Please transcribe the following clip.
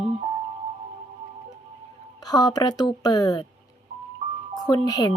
พอประตูเปิด คุณเห็น